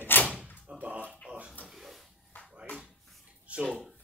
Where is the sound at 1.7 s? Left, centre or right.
Centre.